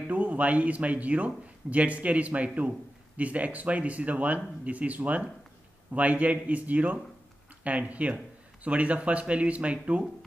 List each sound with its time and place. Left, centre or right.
0.1 s a man's voice: right